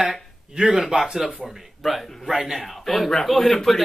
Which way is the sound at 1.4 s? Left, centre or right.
Centre.